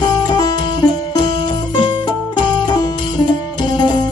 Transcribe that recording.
(no speech)